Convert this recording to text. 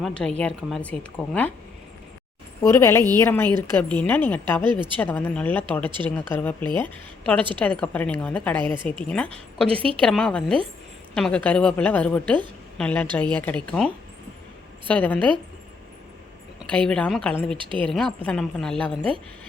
ட்ரையாக இருக்க மாதிரி சேர்த்துக்கோங்க. ஒரு வேளை ஈரமாக இருக்குது அப்படின்னா நீங்கள் டவல் வச்சு அதை வந்து நல்லா தொடச்சிடுங்க. கருவேப்பிலையை தொடச்சிட்டு அதுக்கப்புறம் நீங்கள் வந்து கடாயில் சேர்த்திங்கன்னா கொஞ்சம் சீக்கிரமாக வந்து நமக்கு கருவேப்பிலை வறுபட்டு நல்லா ட்ரையாக கிடைக்கும். ஸோ இதை வந்து கைவிடாமல் கலந்து விட்டுட்டே இருங்க. அப்போ தான் நமக்கு நல்லா வந்து